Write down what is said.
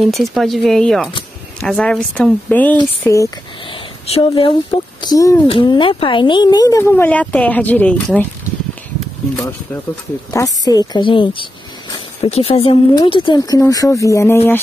Gente, vocês podem ver aí, ó. As árvores estão bem secas. Choveu um pouquinho, né, pai? Nem deu pra molhar a terra direito, né? Embaixo a terra tá seca. Tá seca, gente. Porque fazia muito tempo que não chovia, né? E